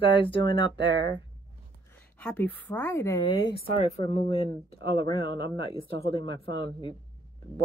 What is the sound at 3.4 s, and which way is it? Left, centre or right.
Speech, left.